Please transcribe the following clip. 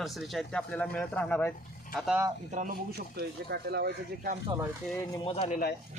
नर्सरीचे आहेत ते आपल्याला मिळत राहणार आहेत. आता मित्रांनो बघू शकतोय, जे काटे लावायचं जे काम चालू आहे ते निम्मं झालेलं आहे.